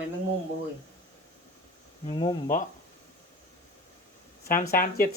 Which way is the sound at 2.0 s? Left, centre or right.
Centre.